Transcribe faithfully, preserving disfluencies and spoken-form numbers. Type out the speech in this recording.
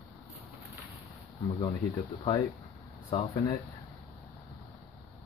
I'm gonna heat up the pipe, soften it.